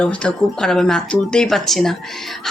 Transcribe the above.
অবস্থা খুব খারাপ, আমি হাত তুলতেই পারছি না।